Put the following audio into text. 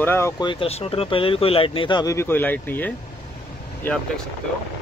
हो रहा है। और कोई क्लस्टर मीटर में पहले भी कोई लाइट नहीं था, अभी भी कोई लाइट नहीं है, ये आप देख सकते हो।